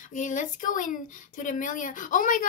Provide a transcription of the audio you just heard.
Okay, let's go in to the million. Oh my god.